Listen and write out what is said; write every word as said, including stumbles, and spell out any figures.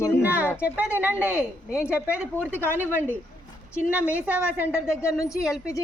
చిన్న చెప్పేది వినండి, నేను చెప్పేది పూర్తి కానివ్వండి. చిన్న మీసేవా సెంటర్ దగ్గర నుంచి ఎల్పిజి.